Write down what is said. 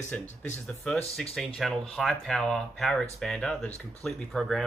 This is the first 16-channel high power power expander that is completely programmable.